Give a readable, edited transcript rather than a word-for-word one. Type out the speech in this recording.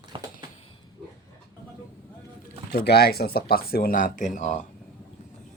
Ito guys, ang sa paksiw natin, oh.